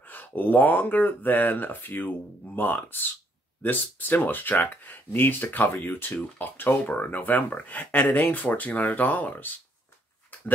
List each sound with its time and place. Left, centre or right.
0.0 s speech: left
10.3 s dog: left